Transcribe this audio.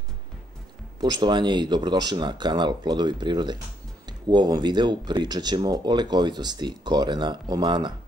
Poštovanje i dobrodošli na kanal Plodovi prirode. U ovom videu pričat ćemo o lekovitosti korena omana.